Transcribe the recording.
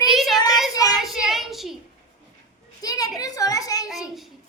3 April 1680. 3 April 1680.